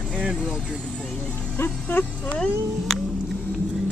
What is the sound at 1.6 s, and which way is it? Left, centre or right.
Speech, left.